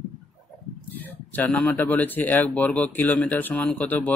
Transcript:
4 নম্বরটা বলেছে 1 বর্গ কিলোমিটার সমান কত?